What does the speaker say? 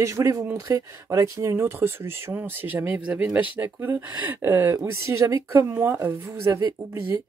Et je voulais vous montrer, voilà, qu'il y a une autre solution si jamais vous avez une machine à coudre ou si jamais, comme moi, vous avez oublié.